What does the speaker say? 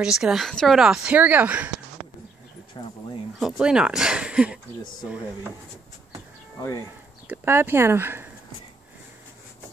We're just gonna throw it off. Here we go. The trampoline. Hopefully not. It is so heavy. Okay. Goodbye, piano.